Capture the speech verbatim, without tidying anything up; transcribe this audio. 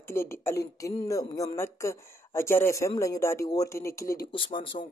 Kile di Alioune Tine, ñoom nag ca R F M la ñu daal di woote ne kile di Ousmane Sonko.